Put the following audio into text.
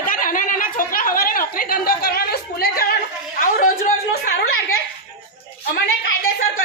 બધા નાના નાના છોકરા સવારે નોકરી ધંધો કરવાનું, સ્કૂલે જવાનું, આવું રોજ રોજનું સારું લાગે? અમને કાયદેસર.